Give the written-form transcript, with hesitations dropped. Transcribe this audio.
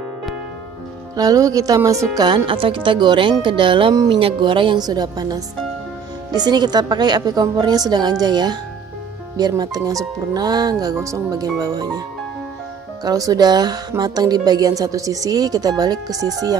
Lalu kita masukkan atau kita goreng ke dalam minyak goreng yang sudah panas. Di sini kita pakai api kompornya sedang aja ya, biar matangnya sempurna, nggak gosong bagian bawahnya. Kalau sudah matang di bagian satu sisi, kita balik ke sisi yang